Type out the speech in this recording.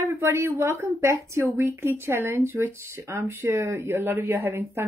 Everybody, welcome back to your weekly challenge, which I'm sure a lot of you are having fun.